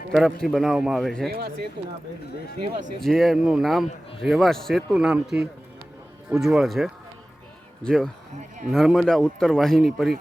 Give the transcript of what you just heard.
તરફથી બનાવવામાં આવે છે, જે એમનું નામ રેવા સેતુ નામથી ઉજ્જવળ છે, જે નર્મદા ઉત્તર વાહિની.